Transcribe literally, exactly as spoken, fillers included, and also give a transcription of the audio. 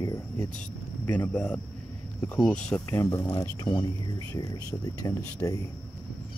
Here. It's been about the coolest September in the last twenty years here, so they tend to stay.